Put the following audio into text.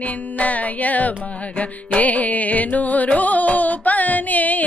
ನಿನ್ನಯ ಮಗ ಏನು ರೂಪನೇ.